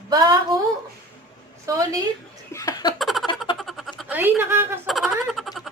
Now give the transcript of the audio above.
Baho. Solid. Ay, nakakasuka.